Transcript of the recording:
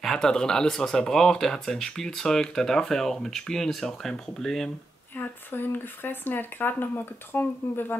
Er hat da drin alles, was er braucht. Er hat sein Spielzeug, da darf er auch mitspielen, ist ja auch kein Problem. Er hat vorhin gefressen, er hat gerade noch mal getrunken. Wir waren